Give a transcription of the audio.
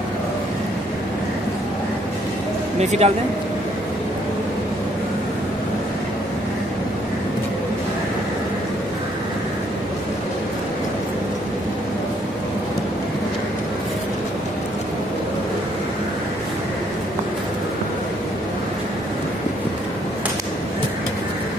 मिर्ची डाल दें।